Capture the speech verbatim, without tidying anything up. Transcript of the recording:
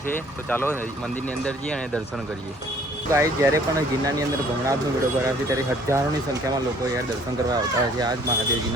છે. તો ચાલો, મંદિરની અંદર જઈએ અને દર્શન કરીએ. ગાઈસ, જ્યારે પણ ગિરનારની અંદર ભવનાથનો મેળો ભરાય છે ત્યારે હજારોની સંખ્યામાં લોકો યાર દર્શન કરવા આવતા હોય છે. આજ મહાદેવજીના.